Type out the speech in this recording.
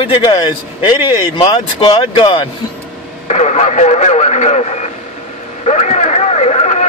With you guys. 88 Mod Squad gone. With my 4 bill, let's go.